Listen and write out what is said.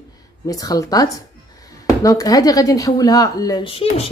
ملي تخلطات. Donc هذه غادي نحولها لشي.